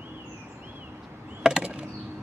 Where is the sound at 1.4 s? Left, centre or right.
Centre.